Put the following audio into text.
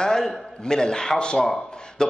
min al-hasa. The